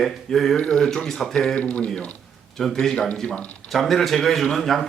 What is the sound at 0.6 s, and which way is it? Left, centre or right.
Speech, centre.